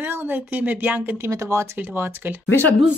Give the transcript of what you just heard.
Unë e ti me Biankën time të vockël të vockël. Vesha bluzë.